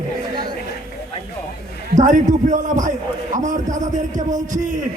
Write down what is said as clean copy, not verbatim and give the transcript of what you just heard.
দাড়ি টুপিওয়ালা ভাই, আমার দাদাদেরকে বলছি।